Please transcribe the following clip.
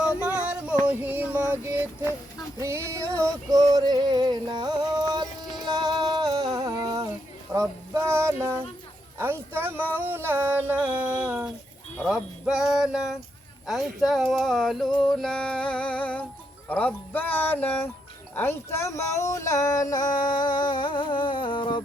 তোমার মহিমা গেথে প্রিয় করে নাও আল্লাহ। রব্বানা আনতা মাওলানা, রব্বানা আনতা ওয়ালুনা, রব্বানা আনতা মাওলানা।